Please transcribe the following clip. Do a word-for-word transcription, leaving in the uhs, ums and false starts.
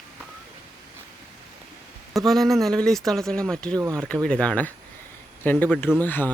അതുപോലെ തന്നെ നിലവിൽ ഈ സ്ഥലത്തുള്ള മറ്റൊരു വാർക്ക വീട് ഇതാണ്. രണ്ട് ബെഡ്റൂം.